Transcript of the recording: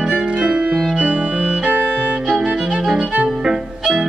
(no speech)